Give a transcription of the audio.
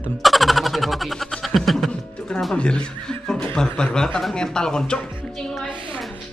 Mas biar hoki. Cuk, kenapa biar kon kok barbar banget anak metal kon, Cuk. Kucing lu aja gimana?